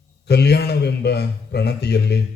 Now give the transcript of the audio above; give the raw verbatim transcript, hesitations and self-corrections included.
ಕಲ್ಯಾಣವೆಂಬ ಪ್ರಣತಿಯಲ್ಲಿ.